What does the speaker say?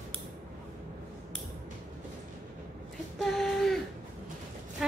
됐다.